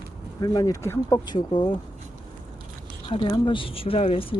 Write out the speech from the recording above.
물만 이렇게 흠뻑 주고 하루에 한 번씩 주라 그랬으니까.